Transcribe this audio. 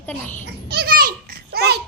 कर ना.